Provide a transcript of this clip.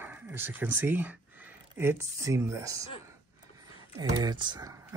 As you can see, it's seamless. It's